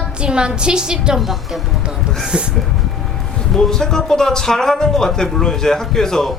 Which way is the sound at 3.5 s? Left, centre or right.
Centre.